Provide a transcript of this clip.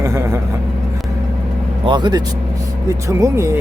아, 근데 그 천공이.